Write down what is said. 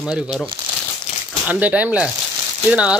மாதிரி வரும். அந்த டைமில் இது நான்.